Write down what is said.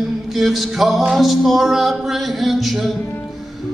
Gives cause for apprehension.